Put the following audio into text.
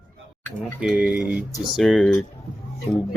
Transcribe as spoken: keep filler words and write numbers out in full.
Okay, dessert. Ube.